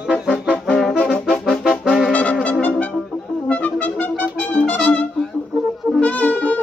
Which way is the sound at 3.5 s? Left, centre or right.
Left.